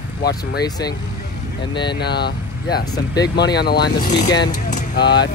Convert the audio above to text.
Watch some racing, and then yeah, some big money on the line this weekend. I